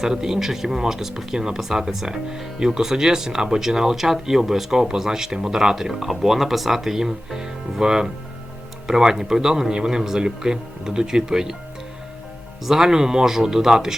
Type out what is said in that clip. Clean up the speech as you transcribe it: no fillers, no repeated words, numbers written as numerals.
Серед інших, і ви можете спокійно написати це Wilco Suggestion або General Chat і обов'язково позначити модераторів, або написати їм в приватні повідомлення, і вони вам залюбки дадуть відповіді. В загальному можу додати.